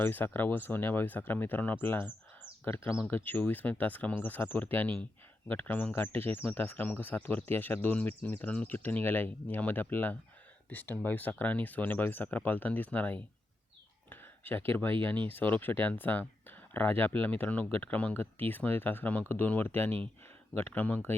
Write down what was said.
2211 व सोन्या 2211 मित्रांनो आपल्याला गट क्रमांक 24मध्ये तास क्रमांक 7वरती आणि गट क्रमांक 48मध्ये तास क्रमांक 7वरती अशा दोन मित्रांनो चिठ्ठ्या निघाल्या आहे. यामध्ये आपल्याला पिस्टन 2211 आणि सोन्या 2211 पालताना दिसणार आहे. शाकीरभाई आणि सौरभ शेट यांचा राजा आपल्याला मित्रांनो गट क्रमांक 30मध्ये तास क्रमांक 2वरती आणि गट क्रमांक.